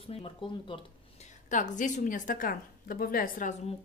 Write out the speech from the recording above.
Морковный торт. Так, здесь у меня стакан. Добавляю сразу муку.